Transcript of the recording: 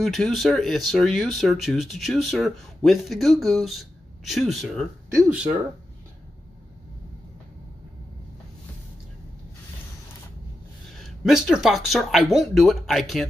Too, sir, if sir you, sir, choose to choose, sir, with the goo-goos. Choose, sir, do, sir. Mr. Fox, sir, I won't do it. I can't.